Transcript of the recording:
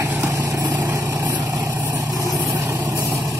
(no speech)